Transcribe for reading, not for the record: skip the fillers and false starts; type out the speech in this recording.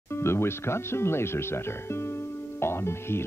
The Wisconsin Laser Center on Healing.